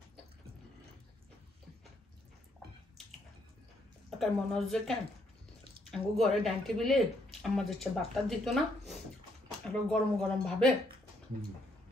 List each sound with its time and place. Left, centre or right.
4.2 s speech: centre